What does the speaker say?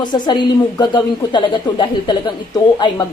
Sa sarili mo, gagawin ko talaga to dahil talagang ito ay